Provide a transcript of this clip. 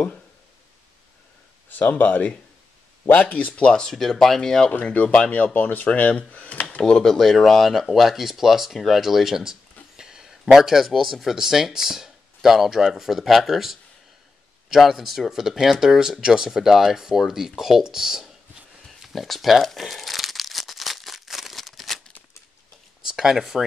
Somebody. Wackies Plus, who did a Buy Me Out. We're going to do a Buy Me Out bonus for him a little bit later on. Wackies Plus, congratulations. Martez Wilson for the Saints. Donald Driver for the Packers. Jonathan Stewart for the Panthers. Joseph Adai for the Colts. Next pack. It's kind of freeing.